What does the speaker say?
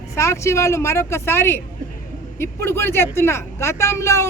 సాక్షి వాళ్ళు మరొకసారి ఇప్పుడు కూడా చెప్తున్నా, గతంలో.